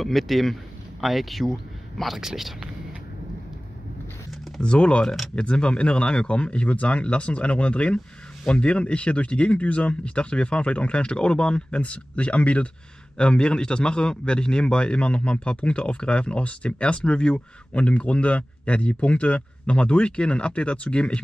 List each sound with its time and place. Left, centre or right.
0.0 s a man's voice: centre
4.6 s a man's voice: left